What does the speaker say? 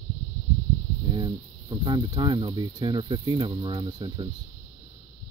And from time to time there'll be 10 or 15 of them around this entrance.